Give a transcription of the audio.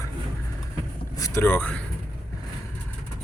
Втрьох.